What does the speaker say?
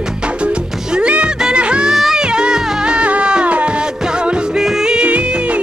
Living higher, gonna be.